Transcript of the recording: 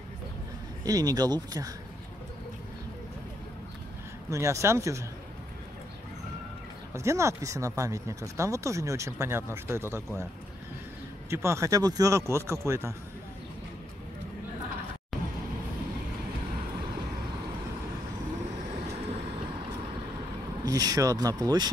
Или не голубки. Ну, не овсянки же. А где надписи на памятниках? Там вот тоже не очень понятно, что это такое. Типа хотя бы QR-код какой-то. Еще одна площадь.